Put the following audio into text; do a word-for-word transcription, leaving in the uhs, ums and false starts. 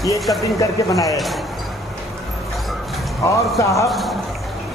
ये कटिंग करके बनाए। और साहब।